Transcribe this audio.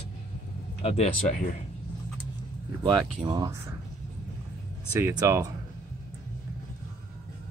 Of this right here. Your black came off. See, it's all.